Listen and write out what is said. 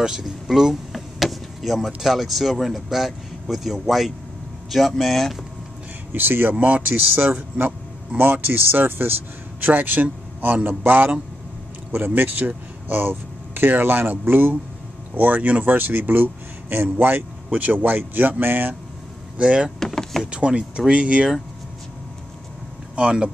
University blue, your metallic silver in the back with your white Jumpman. You see your multi-surface traction on the bottom with a mixture of Carolina blue or University blue and white with your white Jumpman there. Your 23 here on the